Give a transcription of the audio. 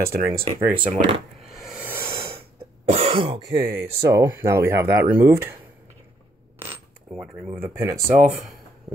Piston rings, very similar. Okay, so now that we have that removed, we want to remove the pin itself.